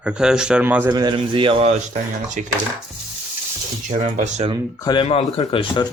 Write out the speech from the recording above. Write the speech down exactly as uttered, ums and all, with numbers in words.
Arkadaşlar, malzemelerimizi yavaştan yana çekelim. İlk hemen başlayalım. Kalemi aldık arkadaşlar.